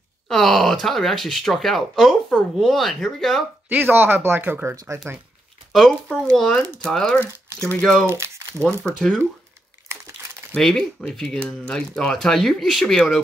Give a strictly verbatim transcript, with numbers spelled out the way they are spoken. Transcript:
Oh, Tyler actually struck out. oh for one. Here we go. These all have black code cards, I think. oh for one. Tyler, can we go one for two? Maybe. If you can. Oh, Tyler, you, you should be able to